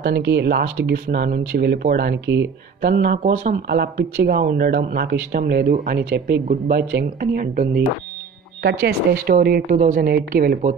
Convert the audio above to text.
అతనికి last gift నా నుంచి వెళ్ళిపోవడానికి, తను నా కోసం అలా పిచ్చిగా ఉండడం నాకు ఇష్టం లేదు అని చెప్పి గుడ్ బై చెంగ్ అని అంటుంది. కట్ చేస్తే స్టోరీ 2008కి వెళ్ళిపోతుంది.